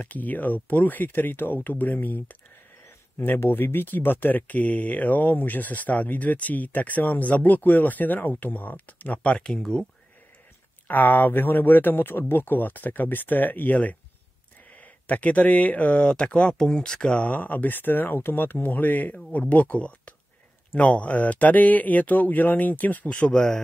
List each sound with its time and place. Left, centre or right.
0.0 s speech: left; by 9.8 s centre
10.9 s speech: left; by 17.2 s centre
17.2 s speech: left
23.3 s speech: centre